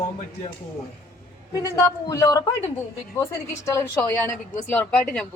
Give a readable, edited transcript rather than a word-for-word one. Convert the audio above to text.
പോകാൻ പറ്റിയ പോവോ? പിന്നെന്താ, പോവില്ല, ഉറപ്പായിട്ടും പോവും. ബിഗ് ബോസ് എനിക്ക് ഇഷ്ടമുള്ള ഒരു ഷോയാണ്. ബിഗ് ബോസിൽ ഉറപ്പായിട്ടും ഞാൻ.